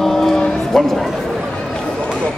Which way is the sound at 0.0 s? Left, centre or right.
Centre.